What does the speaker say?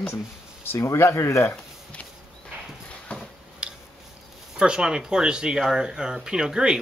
And seeing what we got here today. First wine we poured is our Pinot Gris.